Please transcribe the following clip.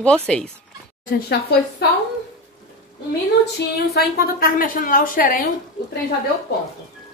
Vocês. Gente, já foi só um minutinho, só enquanto eu tava mexendo lá o xerém, o trem já deu ponto.